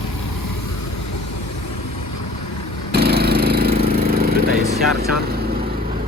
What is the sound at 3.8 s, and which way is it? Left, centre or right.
Vehicle, right.